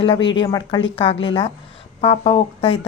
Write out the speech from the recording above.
ಎಲ್ಲ ವೀಡಿಯೋ ಮಾಡ್ಕೊಳ್ಳಿಕ್ಕಾಗಲಿಲ್ಲ. ಪಾಪ ಹೋಗ್ತಾ ಇದ್ದ.